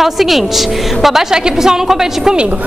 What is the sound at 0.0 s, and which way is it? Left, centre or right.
A woman's voice, centre.